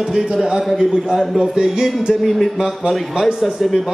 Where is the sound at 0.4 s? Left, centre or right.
Centre.